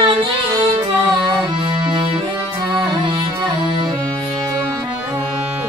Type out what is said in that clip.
চাই, দিলে চাই যারে তোমরা।